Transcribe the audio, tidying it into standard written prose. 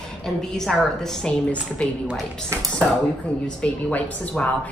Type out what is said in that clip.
And these are the same as the baby wipes. So you can use baby wipes as well.